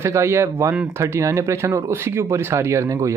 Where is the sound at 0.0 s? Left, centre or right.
Right.